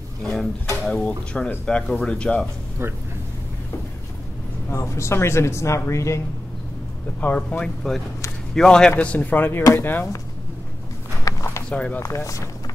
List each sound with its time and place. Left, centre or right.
0.2 s drawer open or close: centre
0.8 s speech: centre
1.5 s speech: centre
2.8 s speech: right
4.6 s speech: left
7.2 s speech: left
8.9 s speech: left
11.2 s a sound: left
11.7 s speech: centre
12.0 s speech: left